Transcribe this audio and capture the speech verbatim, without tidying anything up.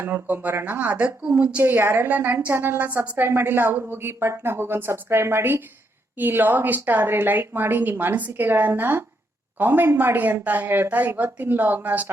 ನೋಡ್ಕೊಂಬರೋಣ. ಅದಕ್ಕೂ ಮುಂಚೆ ಯಾರೆಲ್ಲ ನನ್ನ ಚಾನಲ್ನ ಸಬ್ಸ್ಕ್ರೈಬ್ ಮಾಡಿಲ್ಲ, ಅವ್ರು ಹೋಗಿ ಪಟ್ನ ಹೋಗೊಂದು ಸಬ್ಸ್ಕ್ರೈಬ್ ಮಾಡಿ. ಈ ಲಾಗ್ ಇಷ್ಟ ಆದರೆ ಲೈಕ್ ಮಾಡಿ, ನಿಮ್ಮ ಅನಿಸಿಕೆಗಳನ್ನ ಕಾಮೆಂಟ್ ಮಾಡಿ ಅಂತ ಹೇಳ್ತಾ ಇವತ್ತಿನ ಲಾಗ್ನ.